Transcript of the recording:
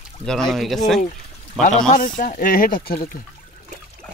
জড়ানো হয়ে গেছে বাটা মাছ। এটা।